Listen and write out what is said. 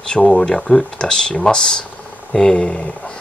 省略いたします。